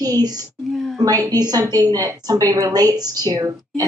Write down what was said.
piece might be something that somebody relates to.